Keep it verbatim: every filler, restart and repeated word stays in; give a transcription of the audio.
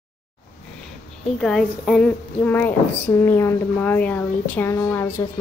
Hey guys, and you might have seen me on the Mario Ali channel. I was with